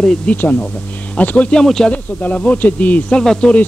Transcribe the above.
19. Ascoltiamoci adesso dalla voce di Salvatore